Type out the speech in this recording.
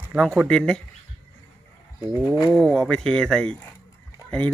ลองขุดดินดิ โอ้เอาไปเทใส่ อันนี้